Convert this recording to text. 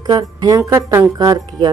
कर भयंकर टंकार किया।